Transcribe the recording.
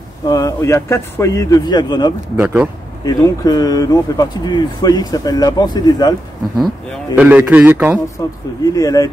Il y a 4 foyers de vie à Grenoble. D'accord. Et donc, nous, on fait partie du foyer qui s'appelle La Pensée des Alpes. Elle est créée quand? En centre-ville, et elle a